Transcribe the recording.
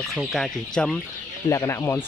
ក្នុងការចិញ្ចឹមលក្ខណៈមាន់។